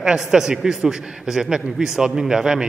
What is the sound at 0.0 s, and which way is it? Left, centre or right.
A man's voice, centre.